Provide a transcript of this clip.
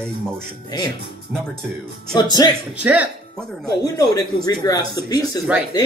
Motions. Damn. Number 2. A chimp. A chimp. Well, we know they could rip your ass to pieces, right?